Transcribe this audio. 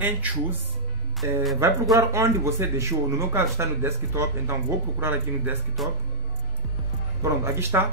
em Choose. Vai procurar onde você deixou. No meu caso está no desktop, então vou procurar aqui no desktop. Pronto, aqui está.